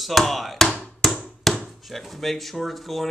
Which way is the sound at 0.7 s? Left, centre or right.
Centre.